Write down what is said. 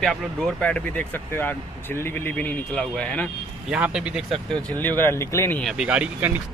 आप लोग door pad भी देख सकते हो यार, झिल्ली विल्ली भी नहीं निकला हुआ है ना। यहाँ पे भी देख सकते हो झिल्ली वगैरह निकले नहीं है अभी गाड़ी की कंडीशन।